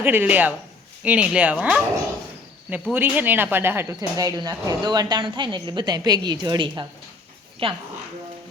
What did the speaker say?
ઘડી લઈ આવો, ઈણી લઈ આવો. હા, ને પૂરી છે ને એના પાડા હાટું થઈને ગાયડું નાખે. દોવાનું ટાણું થાય ને એટલે બધા ભેગી જડી. હાવ ક્યાં?